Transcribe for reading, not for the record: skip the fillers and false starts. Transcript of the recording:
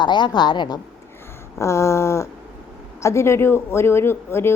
പറയാൻ കാരണം അതിനൊരു ഒരു ഒരു ഒരു.